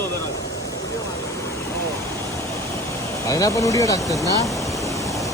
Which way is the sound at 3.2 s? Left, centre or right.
Centre.